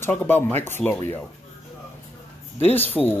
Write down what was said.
Talk about Mike Florio. This fool.